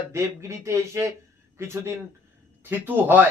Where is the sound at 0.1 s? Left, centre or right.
Right.